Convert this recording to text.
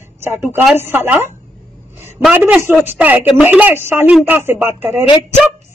चाटुकार साला। बाद में सोचता है कि महिला शालीनता से बात कर रहे। चुप।